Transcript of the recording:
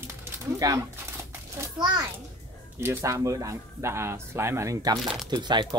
កម្ម The slime. យកសាមើលដាក់ដាក់ slime អានេះកម្មដាក់ទិខ្សែក។